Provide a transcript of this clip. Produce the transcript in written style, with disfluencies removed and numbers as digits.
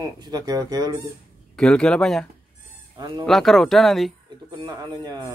Sudah gel-gel itu. Gel-gel apanya? Anu, Laker roda nanti. Itu kena anunya.